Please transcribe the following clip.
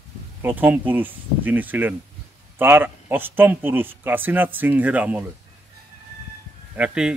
প্রথম পুরুষ যিনি ছিলেন, তার অষ্টম পুরুষ কাশীনাথ সিংহের আমলে একটি